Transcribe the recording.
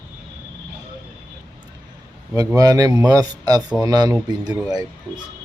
ભગવાને મસ્ત આ સોનાનું પિંજરું આપ્યું છે.